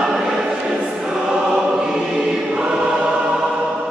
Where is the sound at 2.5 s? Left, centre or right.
Centre.